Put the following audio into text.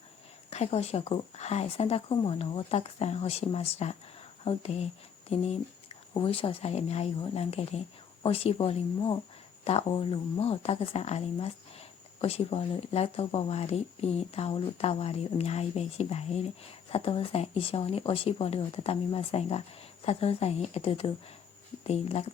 介護職はい、洗濯物をたくさん干しました。ဟုတ်တယ်ဒီနေ့အဝတ်လျှော်စရာအများကြီးကိုလှမ်းခဲ့တယ်။おしぼりもタオルもたくさんあります。おしぼりလက်သုတ်ပဝါတွေပြီးရင်တာအိုလူတာဝါတွေအများကြီးပဲရှိပါတယ်တဲ့။佐藤さん一緒におしぼりを畳みませんか？佐藤さんရဲ့အတူတူဒီလက်